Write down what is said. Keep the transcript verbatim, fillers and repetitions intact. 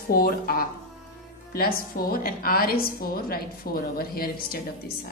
four r plus four, and r is four, write four over here instead of this r.